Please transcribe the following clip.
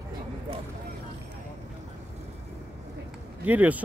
Geliyorsun.